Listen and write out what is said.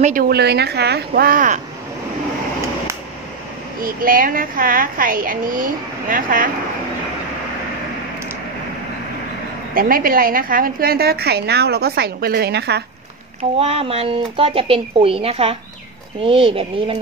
ไม่ดูเลยนะคะว่า อีกแล้วนะคะไข่อันนี้นะคะ แต่ไม่เป็นไรนะคะเพื่อนๆถ้าไข่เน่าเราก็ใส่ลงไปเลยนะคะเพราะว่ามันก็จะเป็นปุ๋ยนะคะ นี่แบบนี้มัน